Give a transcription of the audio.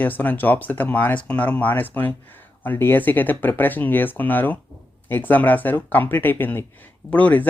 చేస్తున్న జాబ్స్ అయితే మానేసుకున్నారు. మానేసుకుని వాళ్ళు డిఎస్సికి అయితే ప్రిపరేషన్ చేసుకున్నారు, ఎగ్జామ్ రాశారు, కంప్లీట్ అయిపోయింది. ఇప్పుడు రిజల్ట్.